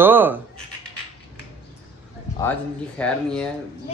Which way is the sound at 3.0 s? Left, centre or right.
Centre.